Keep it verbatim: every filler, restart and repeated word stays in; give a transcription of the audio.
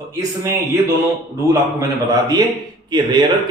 तो इसमें ये दोनों रूल आपको मैंने बता दिए कि रेयरर।